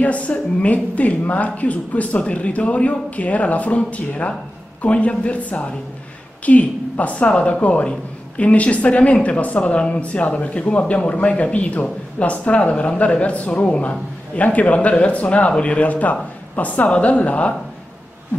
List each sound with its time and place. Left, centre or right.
0.0 s speech: left